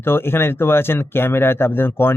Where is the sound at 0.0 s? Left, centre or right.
Left.